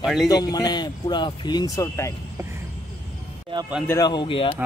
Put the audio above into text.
एकदम माने पूरा फीलिंग्स और टाइम। अब अंधेरा हो गया।